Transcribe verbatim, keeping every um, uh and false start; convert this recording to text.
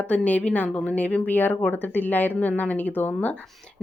നെവിനാന്ന് തോന്നുന്നു. Nevin P R കൊടുത്തിട്ടില്ലായിരുന്നു എന്നാണ് എനിക്ക് തോന്നുന്നത്.